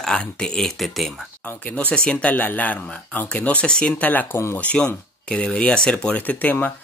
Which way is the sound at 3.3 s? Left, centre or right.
Left.